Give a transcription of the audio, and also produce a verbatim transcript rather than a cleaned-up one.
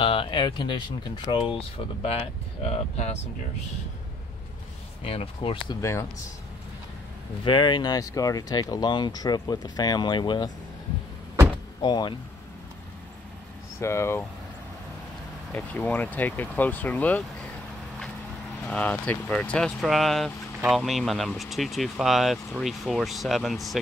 Uh, air conditioned controls for the back uh, passengers, and of course the vents. Very nice car to take a long trip with the family with on. So if you want to take a closer look, uh, take it for a test drive, call me. My number's two two five, three four seven, six.